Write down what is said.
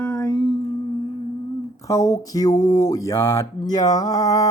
ย เข้าคิวหยาดย้า